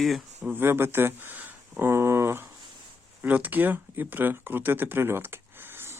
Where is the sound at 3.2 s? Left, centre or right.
Right.